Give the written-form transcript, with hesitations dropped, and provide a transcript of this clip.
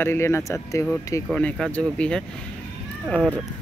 लेना चाहते हो ठीक होने का जो भी है। और।